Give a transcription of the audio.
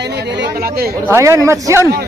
Ayan, match yun.